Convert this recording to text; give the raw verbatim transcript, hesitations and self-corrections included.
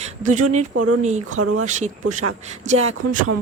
দুজনের পরনেই ঘরোয়া শীত পোশাক, যা এখন।